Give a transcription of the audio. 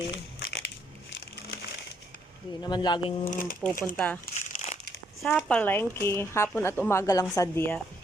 Hindi naman laging pupunta sa palengke. Hapon at umaga lang sadya.